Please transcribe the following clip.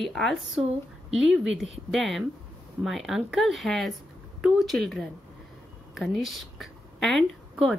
We also live with them. My uncle has two children, Kanishk and Gauri.